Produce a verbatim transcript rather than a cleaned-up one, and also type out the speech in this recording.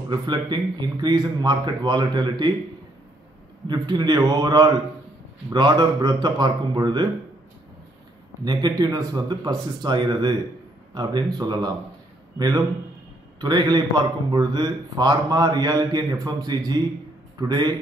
Reflecting increase in market volatility. நிஃப்டினுடைய overall broader பிரெத்தை பார்க்கும் பொழுது negativeness வந்து பர்சிஸ்ட் ஆகிறது அப்படின்னு சொல்லலாம். மேலும் துறைகளை பார்க்கும் பொழுது pharma, realty and F M C G today.